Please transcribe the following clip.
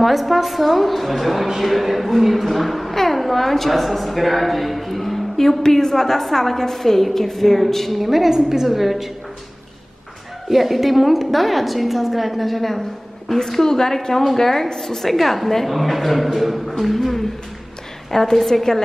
Mó espação. Mas é um antigo até bonito, né? É, não é um antigo. Só essas grades aí que... E o piso lá da sala que é feio, que é verde. Ninguém merece um piso verde. E tem muito... Dá uma olhada, gente, essas grades na janela. Isso que o lugar aqui é um lugar sossegado, né? É muito tranquilo. Uhum. Ela tem cerca